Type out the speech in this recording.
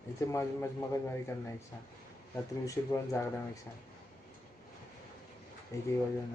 इथे मगजमारी करण्यापेक्षा, रात्री उशीरपर्यंत जागण्यापेक्षा, 1-1 वाजेपर्यंत.